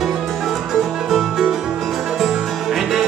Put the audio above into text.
And